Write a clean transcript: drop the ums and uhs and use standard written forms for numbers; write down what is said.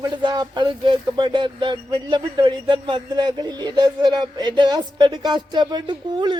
சாப்பாடு கேட்க மாட்டேன். நான் வெள்ளமிட்ட வழி தான் வந்தார்கள் இல்லையா சார். என் ஹஸ்பண்ட் கஷ்டப்பட்டு கூலி.